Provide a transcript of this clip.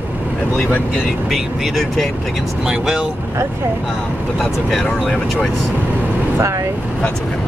I believe I'm being videotaped against my will. Okay. But that's okay. I don't really have a choice. Sorry. That's okay.